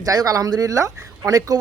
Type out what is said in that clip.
যাই হোক আলহামদুলিল্লাহ অনেক।